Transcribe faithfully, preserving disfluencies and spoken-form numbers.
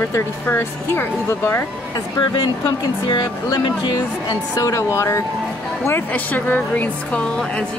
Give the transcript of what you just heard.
thirty-first here at Uva Bar. Has bourbon, pumpkin syrup, lemon juice, and soda water with a sugar green skull, as you